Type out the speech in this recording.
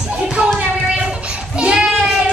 Keep going there, Miriam. Yay!